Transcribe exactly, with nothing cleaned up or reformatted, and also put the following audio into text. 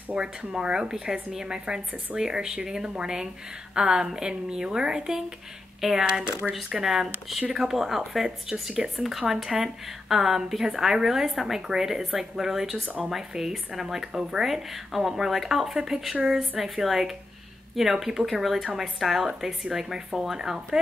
For tomorrow, because me and my friend Cicely are shooting in the morning um, in Mueller, I think, and we're just gonna shoot a couple outfits just to get some content, um, because I realized that my grid is like literally just all my face and I'm like over it. I want more like outfit pictures, and I feel like, you know, people can really tell my style if they see like my full-on outfit.